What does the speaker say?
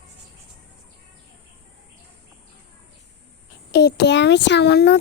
এতে আমি সামান্য